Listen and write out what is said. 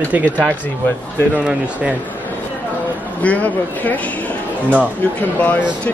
Take a taxi, but they don't understand. Do you have a cash? No. You can buy a ticket.